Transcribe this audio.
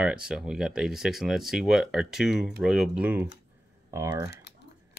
All right, so we got the 86, and let's see what our two royal blue are.